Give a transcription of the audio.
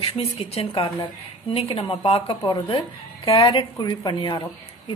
Lakshmi's kitchen corner. இன்னைக்கு நம்ம பார்க்க போகிறது கேரட் குழி பணியாரம்.